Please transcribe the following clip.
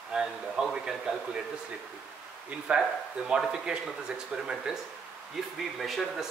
And how we can calculate the slit width. In fact, the modification of this experiment is, if we measure the